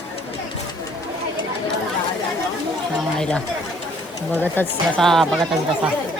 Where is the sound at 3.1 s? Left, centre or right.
Centre.